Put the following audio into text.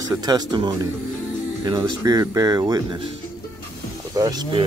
It's a testimony. You know, the Spirit bear witness with our spirit.